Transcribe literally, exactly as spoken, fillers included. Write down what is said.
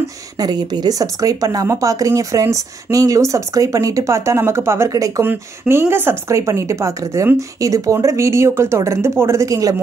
நிறைய பேர் சப்ஸ்கிரைப் பண்ணாமல் பார்க்குறீங்க ஃப்ரெண்ட்ஸ். நீங்களும் சப்ஸ்கிரைப் பண்ணிட்டு பார்த்தா நமக்கு பவர் கிடைக்கும். நீங்கள் சப்ஸ்கிரைப் பண்ணிட்டு பார்க்குறது இது போன்ற வீடியோக்கள் தொடர்ந்து போடுறதுக்கு எங்களை.